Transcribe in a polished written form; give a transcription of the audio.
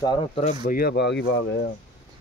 चारों तरफ भैया बाग ही बाग है।